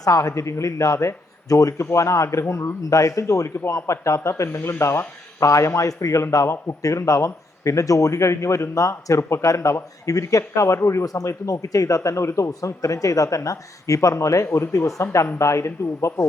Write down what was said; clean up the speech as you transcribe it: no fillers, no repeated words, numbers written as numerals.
സാഹചര്യങ്ങളില്ലാതെ ജോലിക്ക് പോകാൻ ആഗ്രഹം ഉണ്ടായിട്ടും ജോലിക്ക് പോകാൻ പറ്റാത്ത പെണ്ണുങ്ങളുണ്ടാവാം, പ്രായമായ സ്ത്രീകളുണ്ടാവാം, കുട്ടികളുണ്ടാവാം, പിന്നെ ജോലി കഴിഞ്ഞ് വരുന്ന ചെറുപ്പക്കാരുണ്ടാവാം. ഇവർക്കൊക്കെ അവരുടെ ഒഴിവ് സമയത്ത് നോക്കി ചെയ്താൽ തന്നെ ഒരു ദിവസം ഇത്രയും ചെയ്താൽ തന്നെ ഈ പറഞ്ഞ പോലെ ഒരു ദിവസം 2000 രൂപ.